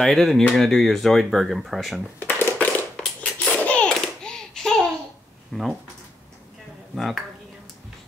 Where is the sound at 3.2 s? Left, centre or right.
Centre.